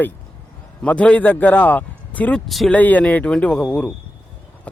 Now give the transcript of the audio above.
మధురై దగ్గర తిరుచ్చిళై అనేటువంటి ఒక ఊరు.